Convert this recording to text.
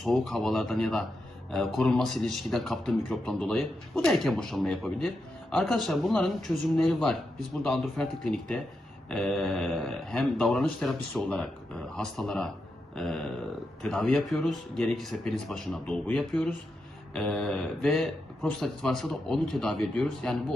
Soğuk havalardan ya da korunması ilişkiden kaptığı mikroptan dolayı bu da erken boşalma yapabilir. Arkadaşlar, bunların çözümleri var. Biz burada Androfertil Klinik'te hem davranış terapisi olarak hastalara tedavi yapıyoruz. Gerekirse penis başına dolgu yapıyoruz. Ve prostatit varsa da onu tedavi ediyoruz. Yani bu